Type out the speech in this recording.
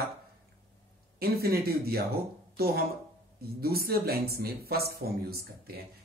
Infinitive दिया हो तो हम दूसरे ब्लैंक्स में first form use करते हैं।